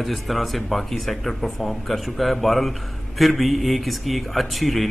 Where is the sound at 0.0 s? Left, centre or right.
Centre.